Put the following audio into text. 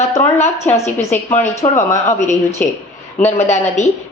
3,00,086 cusec પાણી છોડવામાં આવી રહ્યું છે. નર્મદા નદી.